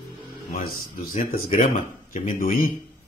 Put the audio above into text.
Umas 200 gramas de amendoim.